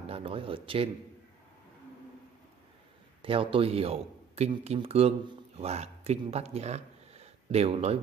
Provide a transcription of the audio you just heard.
Đã nói ở trên. Theo tôi hiểu, Kinh Kim Cương và Kinh Bát Nhã đều nói.